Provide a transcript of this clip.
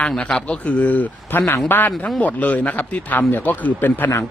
างนะครับ ก็คือผนังบ้านทั้งหมดเลยนะครับ ที่ทำเนี่ยก็คือเป็นผนัง